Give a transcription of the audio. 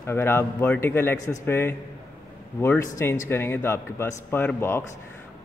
अगर आप vertical axis पे वोल्ट्स चेंज करेंगे तो आपके पास पर बॉक्स।